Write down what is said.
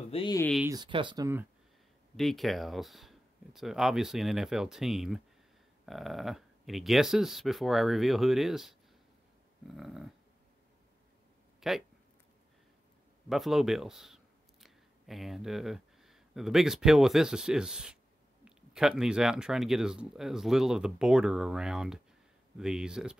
These custom decals. It's obviously an NFL team. Any guesses before I reveal who it is? Okay. Buffalo Bills. And the biggest pill with this is cutting these out and trying to get as little of the border around these as